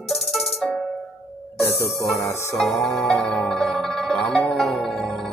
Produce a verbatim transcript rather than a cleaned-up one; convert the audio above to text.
De tu corazón. Vamos.